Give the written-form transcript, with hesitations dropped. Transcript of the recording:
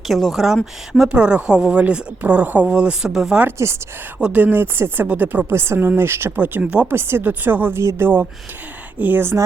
Кілограм. Ми прораховували собівартість одиниці, це буде прописано нижче потім в описі до цього відео. І знаєте,